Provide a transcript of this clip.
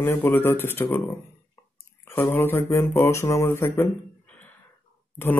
বলে দেওয়ার চেষ্টা করব। সবাই ভালো থাকবেন, পড়াশোনার মধ্যে থাকবেন। ধন্যবাদ।